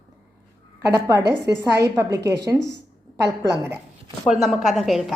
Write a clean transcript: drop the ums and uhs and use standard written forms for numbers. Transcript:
കടപ്പാട് ശ്രീ സായി പബ്ലിക്കേഷൻസ്, പൽക്കുളങ്ങര. അപ്പോൾ നമുക്ക് കഥ കേൾക്കാം.